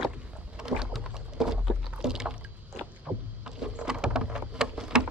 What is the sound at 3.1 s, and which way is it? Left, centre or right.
Rowboat, right.